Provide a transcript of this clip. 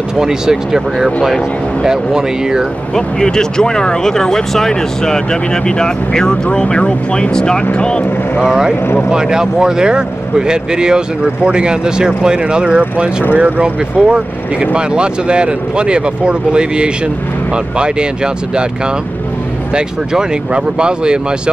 26 different airplanes at one a year? Well, you just join our, look at our website is www.aerodromeaeroplanes.com. All right, we'll find out more there. We've had videos and reporting on this airplane and other airplanes from Aerodrome before. You can find lots of that and plenty of affordable aviation on buydanjohnson.com. Thanks for joining Robert Bosley and myself.